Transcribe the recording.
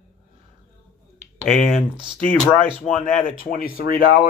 And Steve Rice won that at $23.